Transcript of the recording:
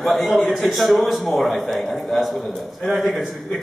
But it shows more, I think. I think that's what it is. And I think it's